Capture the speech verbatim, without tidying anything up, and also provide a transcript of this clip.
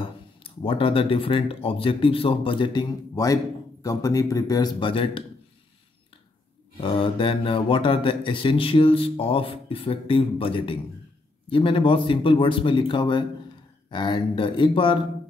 What are the different objectives of budgeting, why company prepares budget, then what are the essentials of effective budgeting. ये मैंने बहुत simple words में लिखा हुआ है। And एक बार।